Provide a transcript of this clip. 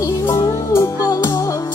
У полон.